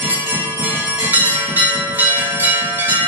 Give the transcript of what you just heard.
(no speech)